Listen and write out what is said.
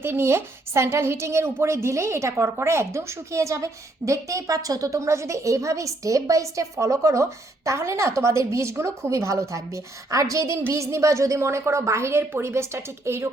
নিয়ে সেন্ট্রাল হিটিংয়ের উপরে দিলেই এটা কড়কড়ে একদম শুকিয়ে যাবে, দেখতেই পাচ্ছ। তো তোমরা যদি এইভাবে step by step follow করো তাহলে না তোমাদের বীজগুলো খুবই ভালো থাকবে। আর যেদিন বীজ নিবা, যদি মনে করো বাহিরের পরিবেশটা ঠিক এইরকম।